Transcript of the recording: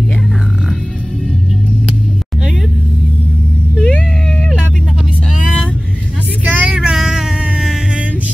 Yeah. Ayun. Lapit na kami sa Sky Ranch.